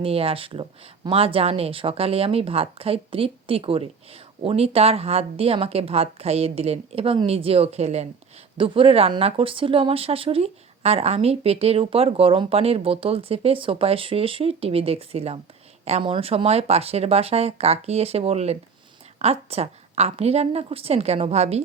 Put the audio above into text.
নিয়ে আসলো। মা জানে সকালে আমি ভাত খাই তৃপ্তি করে। উনি তার হাত দিয়ে আমাকে ভাত খাইয়ে দিলেন এবং নিজেও খেলেন। দুপুরে রান্না করছিল আমার শাশুড়ি, আর আমি পেটের উপর গরম পানির বোতল চেপে সোফায় শুয়ে শুয়ে টিভি দেখছিলাম। এমন সময় পাশের বাসায় কাকি এসে বললেন, আচ্ছা আপনি রান্না করছেন কেন ভাবি?